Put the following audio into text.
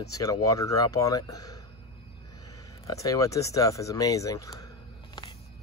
It's got a water drop on it. I tell you what, this stuff is amazing.